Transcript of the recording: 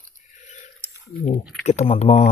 Oke teman-teman.